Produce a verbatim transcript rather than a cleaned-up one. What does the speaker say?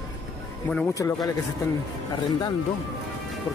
Bueno, muchos locales que se están arrendando.